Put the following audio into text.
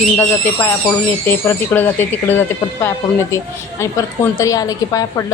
तीनदा जाते, पाया पडून येते, परत इकडे जाते, तिकडे जाते, परत पाया पडून येते आणि परत कोणतरी आलं की पाया पडलं.